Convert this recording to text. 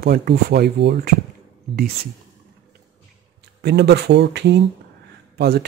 0.25 volt DC. Pin number 14, positive.